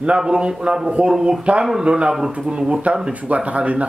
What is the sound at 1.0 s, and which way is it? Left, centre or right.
Speech, right.